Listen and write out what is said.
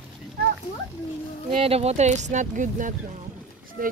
Yeah, the water is not good not now. It's